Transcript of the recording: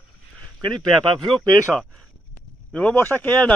Fica de pé, pra ver o peixe, ó. Não vou mostrar quem é não.